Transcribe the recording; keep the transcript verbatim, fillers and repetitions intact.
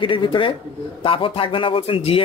ভিতরে। তারপর থাকবে না বলছেন জি।